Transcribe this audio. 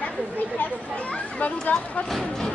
Aber du darfst trotzdem.